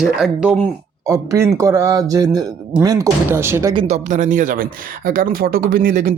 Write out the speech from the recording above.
যে একদম প্রিন্ট করা যে মেন কপিটা সেটা কিন্তু আপনারা নিয়ে যাবেন, কারণ ফটোকপি নিলে কিন্তু।